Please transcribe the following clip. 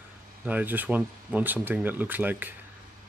I just want something that looks like.